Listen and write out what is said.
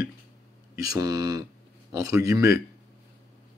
Ils sont, entre guillemets.